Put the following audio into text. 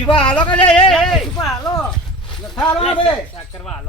હાલો કે લે, એ, એ. હાલો. હાલો ભાઈ. શાક કરવા હાલો.